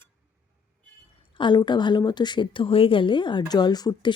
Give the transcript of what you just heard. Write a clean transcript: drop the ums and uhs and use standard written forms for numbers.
আলুটা ভালো মতো সেদ্ধ হয়ে গেলে আর জল ফুটতে